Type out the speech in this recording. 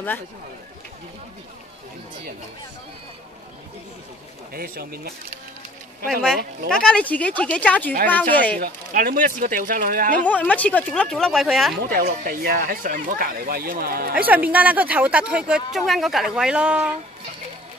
咩？唔知人。上面咩？喂唔喂，嘉嘉你自己揸住包嘢嚟。嗱，你唔好一次過掉晒落去啊！你唔好一次過逐粒逐粒餵佢啊！唔好掉落地啊！喺上面嗰隔離位啊嘛。喺上邊㗎啦，個頭突去個中間嗰隔離位咯。